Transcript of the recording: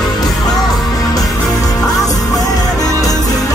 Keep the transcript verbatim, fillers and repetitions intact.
Oh, I swear.